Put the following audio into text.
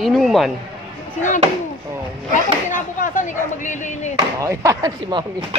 Inuman. Sinabi mo. Oh. Tapos kinabukasan, ikaw maglilinis. Oh, yan si Mami.